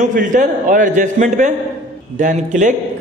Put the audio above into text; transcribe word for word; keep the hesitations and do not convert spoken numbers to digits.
Filter और adjustment पे, then click.